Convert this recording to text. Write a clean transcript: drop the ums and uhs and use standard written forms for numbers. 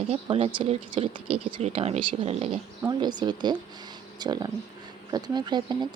পোলার চালের খিচুড়ি থেকে খিচুড়িটা আমার বেশি ভালো লাগে। মূল রেসিপিতে চলুন। প্রথমে ফ্রাই প্যানে।